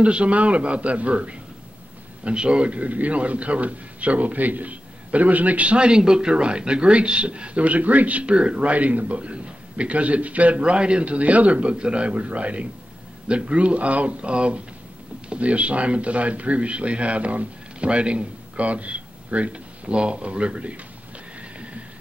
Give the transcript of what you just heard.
Amount about that verse. And so, it'll cover several pages. But it was an exciting book to write, and there was a great spirit writing the book, because it fed right into the other book that I was writing that grew out of the assignment that I'd previously had on writing God's Great Law of Liberty.